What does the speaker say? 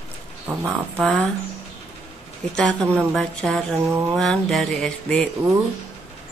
Oma Opa, kita akan membaca renungan dari SBU.